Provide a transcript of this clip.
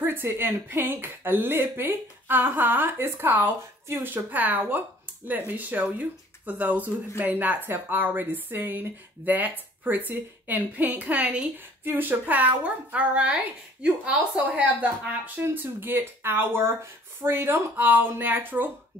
Pretty in Pink lippy. It's called Fuchsia Power. Let me show you for those who may not have already seen that Pretty in Pink, honey. Fuchsia Power. All right. You also have the option to get our Freedom All Natural.